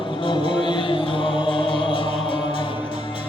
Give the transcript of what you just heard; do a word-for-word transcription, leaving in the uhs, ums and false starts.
হয়েই রয়।